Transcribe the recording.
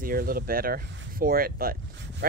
A little better for it, but right.